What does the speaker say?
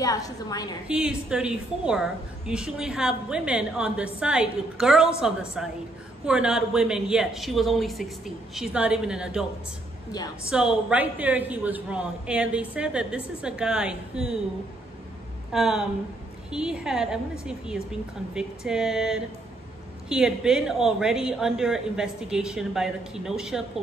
Yeah, she's a minor. He's 34. You usually have women on the site, girls on the site, who are not women yet. She was only 16. She's not even an adult. Yeah. So right there, he was wrong. And they said that this is a guy who, he had, I want to see if he has been convicted. He had been already under investigation by the Kenosha